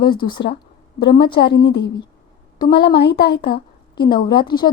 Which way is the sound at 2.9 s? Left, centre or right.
Left.